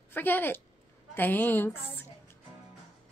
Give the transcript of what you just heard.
Forget it. Thanks.